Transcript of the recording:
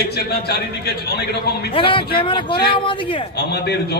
দেখছেন না চারিদিকে অনেক রকম মিথ্যা প্রচার করছে। আমাদের।